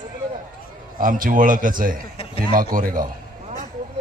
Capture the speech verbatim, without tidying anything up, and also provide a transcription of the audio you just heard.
आमची ओळखच आहे भीमा कोरेगाव.